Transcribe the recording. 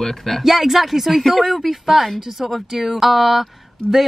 Work there. Yeah, exactly. So we thought it would be fun to sort of do our